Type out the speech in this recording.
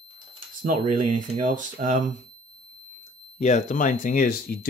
It's not really anything else. Yeah, the main thing is you do